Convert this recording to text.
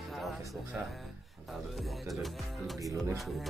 Office noksa. Da·o nokde delone suruba.